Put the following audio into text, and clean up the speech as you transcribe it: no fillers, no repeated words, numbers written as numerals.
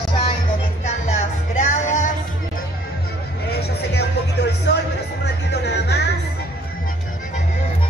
Allá en donde están las gradas. Yo sé que da un poquito el sol, pero es un ratito nada más.